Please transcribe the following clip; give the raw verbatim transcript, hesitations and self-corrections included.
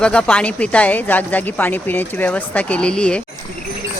बघा, पाणी पिताय. जागजागी पाणी पिण्याची व्यवस्था केलेली आहे.